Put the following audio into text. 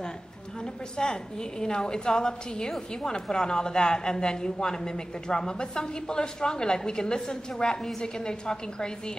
100%. You know, it's all up to you if you want to put on all of that and then you want to mimic the drama. But some people are stronger. Like, we can listen to rap music and they're talking crazy.